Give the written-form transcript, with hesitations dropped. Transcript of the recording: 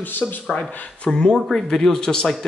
Subscribe for more great videos just like this.